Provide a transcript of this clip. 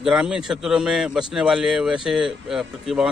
ग्रामीण क्षेत्रों में बसने वाले वैसे प्रतिभावान।